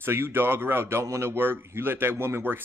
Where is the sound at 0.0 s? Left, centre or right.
Right.